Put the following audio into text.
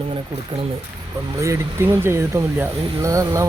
ഇങ്ങനെ കൊടുക്കണമെന്ന്. അപ്പം നമ്മൾ എഡിറ്റിങ്ങും ചെയ്തിട്ടൊന്നുമില്ല, അത് ഉള്ള.